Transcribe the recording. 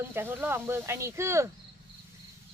จะทดลองเบิ่งอันนี้คือ